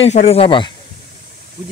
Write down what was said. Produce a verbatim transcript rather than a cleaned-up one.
Ini varietas apa?